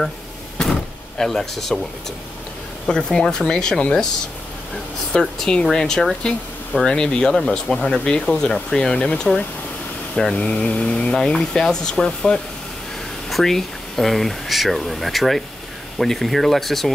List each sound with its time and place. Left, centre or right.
0.7 s speech: centre
5.1 s speech: centre
11.1 s speech: centre